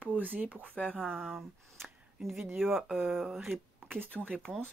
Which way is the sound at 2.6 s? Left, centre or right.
Centre.